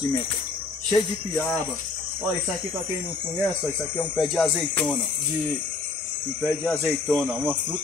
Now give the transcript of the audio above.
Pimenta. Cheio de piaba. Ó, isso aqui pra quem não conhece, ó, isso aqui é um pé de azeitona. Um pé de azeitona, uma fruta.